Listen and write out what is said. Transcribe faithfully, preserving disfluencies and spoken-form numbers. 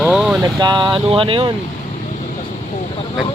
Oo, oh, nagkaanuhan na yun. Nagkasuntukan.